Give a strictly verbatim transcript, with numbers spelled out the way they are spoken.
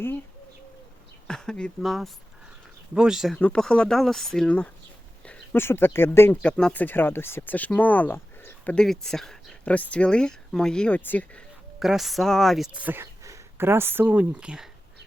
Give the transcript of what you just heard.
Від нас. Боже, ну похолодало сильно. Ну що таке, день п'ятнадцять градусів? Це ж мало. Подивіться, розцвіли мої оці красавиці, красуньки.